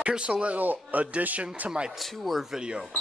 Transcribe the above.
Here's a little addition to my tour video.